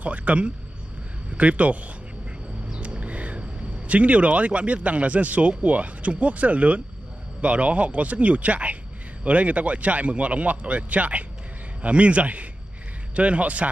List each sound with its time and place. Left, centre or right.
0.0 s speech: right
2.8 s speech: right